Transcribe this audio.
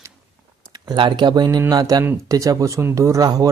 लाडक्या बहिणींना त्याच्यापासून दूर राहावं.